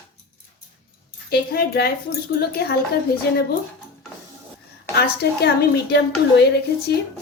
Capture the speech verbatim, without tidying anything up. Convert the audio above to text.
এখানে ড্রাই ফ্রুটসগুলোকে হালকা ভেজে নেব। আঁচটাকে আমি মিডিয়াম টু লোয়ে রেখেছি।